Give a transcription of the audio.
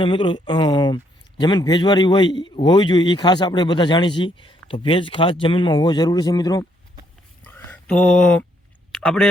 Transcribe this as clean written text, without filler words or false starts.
મિત્રો, જમીન ભેજવાળી હોવી જોઈએ, એ ખાસ આપણે બધા જાણીએ છીએ. તો ભેજ ખાસ જમીનમાં હોવો જરૂરી છે મિત્રો. તો આપણે.